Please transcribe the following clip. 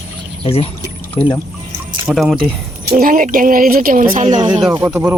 এই যে কইলাম মোটামুটি। গাঙ্গের ট্যাংরারি তো কেমন সান্দা। কত বড়।